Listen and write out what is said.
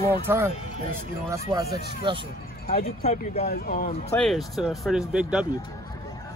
Long time, and it's, you know, that's why it's extra special. How'd you prep your guys, players for this big W?